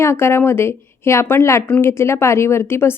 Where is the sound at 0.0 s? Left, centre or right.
Left.